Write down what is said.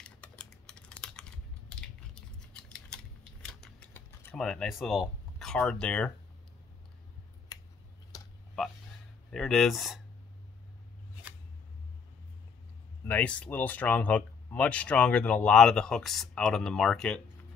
Come on, that nice little card there. But there it is. Nice little strong hook, much stronger than a lot of the hooks out on the market.